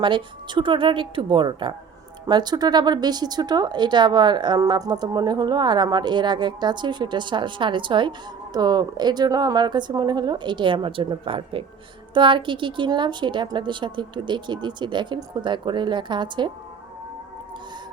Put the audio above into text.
মানে ছোটোটার একটু বড়টা, মানে ছোটোটা আবার বেশি ছোটো, এটা আবার মাপ মতো মনে হলো। আর আমার এর আগে একটা আছে সেটা 6.5, তো এর জন্য আমার কাছে মনে হলো এটাই আমার জন্য পারফেক্ট। তো আর কি কি কিনলাম সেটা আপনাদের সাথে একটু দেখিয়ে দিচ্ছি। দেখেন খোদাই করে লেখা আছে।